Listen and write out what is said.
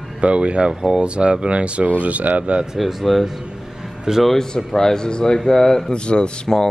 But we have holes happening, so we'll just add that to his list. There's always surprises like that. This is a small